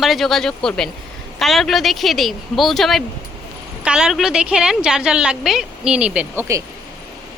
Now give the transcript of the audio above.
যোগাযোগ করবেন। কালারগুলো দেখিয়ে দিই, বউ জামাই কালারগুলো দেখে নেন, যার যার লাগবে নিয়ে নেবেন। ওকে।